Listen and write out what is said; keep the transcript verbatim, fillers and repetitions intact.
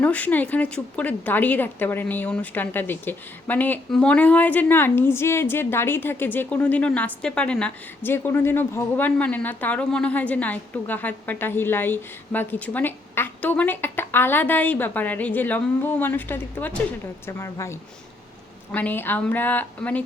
মানুষ না এখানে চুপ করে দাঁড়িয়ে থাকতে পারে না এই অনুষ্ঠানটা দেখে। মানে মনে হয় যে না, নিজে যে দাঁড়িয়ে থাকে, যে কোনো দিনও নাচতে পারে না, যে কোনো দিনও ভগবান মানে না, তারও মনে হয় যে না একটু গা হাত পাটা হিলাই বা কিছু, মানে এত মানে একটা আলাদাই ব্যাপার। আর এই যে লম্বা মানুষটা দেখতে পাচ্ছ, সেটা হচ্ছে আমার ভাই। মানে আমরা মানে।